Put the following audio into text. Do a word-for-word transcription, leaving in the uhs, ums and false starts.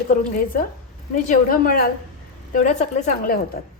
करून घ्यायचं आणि जेवढं मळाल तेवढ्या चकल्या चांगल्या होतात.